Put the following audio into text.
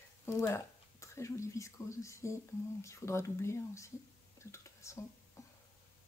Donc voilà, très jolie viscose aussi, qu'il faudra doubler hein, aussi, de toute façon.